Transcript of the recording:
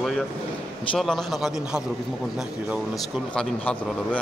شوية. ان شاء الله نحن قاعدين نحضروا كيف ما كنت نحكي لو الناس الكل قاعدين نحضروا.